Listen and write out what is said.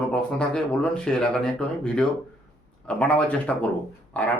প্রশ্ন থাকে বলবেন, সেই এলাকা নিয়ে একটু আমি ভিডিও বানাবার চেষ্টা করব। আর।